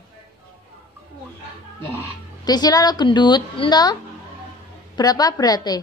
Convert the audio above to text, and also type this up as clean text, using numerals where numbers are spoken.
Dek Sila lo gendut, entah? Berapa beratnya?